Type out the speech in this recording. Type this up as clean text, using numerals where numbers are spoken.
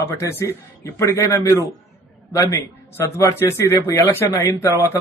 కాబట్టి ఇప్పటికైనా మీరు దాన్ని సర్దుబాటు చేసి రేపు ఎలక్షన్ అయిన తర్వాత.